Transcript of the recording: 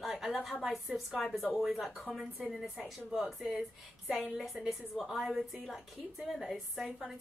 Like, I love how my subscribers are always like commenting in the section boxes saying, listen, this is what I would do. Like, keep doing that. It's so funny.